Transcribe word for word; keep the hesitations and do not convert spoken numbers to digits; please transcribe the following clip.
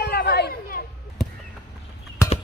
भाई।